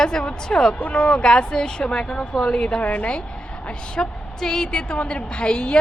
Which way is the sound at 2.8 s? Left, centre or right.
Left.